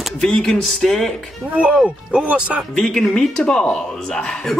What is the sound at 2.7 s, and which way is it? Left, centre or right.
Speech, centre.